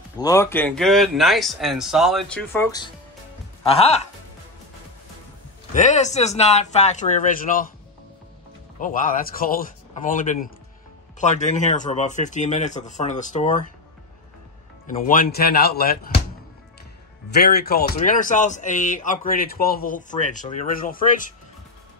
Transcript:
Looking good, nice and solid too, folks. Aha! This is not factory original. Oh wow, that's cold. I've only been plugged in here for about 15 minutes at the front of the store in a 110 outlet. Very cold. So we got ourselves a upgraded 12-volt fridge. So the original fridge